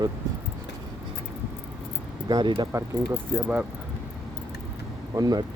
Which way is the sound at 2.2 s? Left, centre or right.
Right.